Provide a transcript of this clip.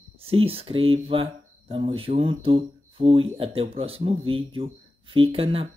Se inscreva. Tamo junto. Fui, até o próximo vídeo. Fica na